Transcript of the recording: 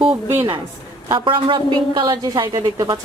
খুবই নাইস। তারপর আমরা পিঙ্ক কালার যে শাড়িটা দেখতে পাচ্ছি।